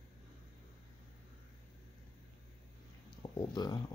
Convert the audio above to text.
Old